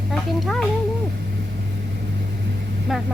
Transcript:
มากินข้าวเร็วๆมา